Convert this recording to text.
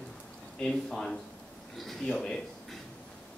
M times P of x.